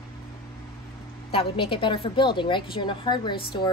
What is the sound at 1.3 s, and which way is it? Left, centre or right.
A woman's voice, centre.